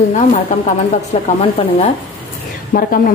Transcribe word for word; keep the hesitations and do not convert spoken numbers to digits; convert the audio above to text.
மறக்காம கமெண்ட் பாக்ஸில் கமெண்ட் பண்ணுங்கள். மறக்காமல்.